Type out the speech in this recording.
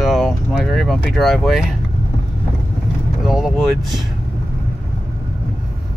So, my very bumpy driveway with all the woods.